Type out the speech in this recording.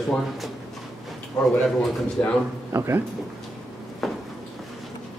One, or whatever one comes down. Okay.